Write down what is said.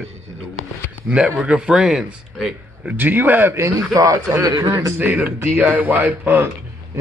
Network of Friends. Hey. Do you have any thoughts on the current state of DIY punk?